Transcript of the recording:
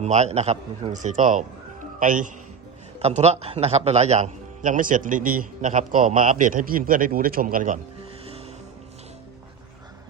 ไว้นะครับลุงเกษตรก็ไป ทำธุระนะครับหลายๆอย่างยังไม่เสร็จดีนะครับ ก็มาอัปเดตให้พี่เพื่อนได้ดูได้ชมกันก่อน